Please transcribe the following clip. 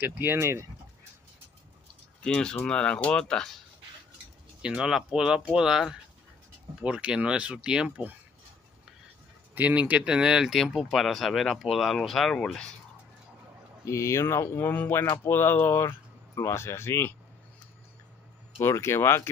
Que tiene sus naranjotas y no la puedo apodar porque no es su tiempo. Tienen que tener el tiempo para saber apodar los árboles. Y un buen apodador lo hace así, porque va.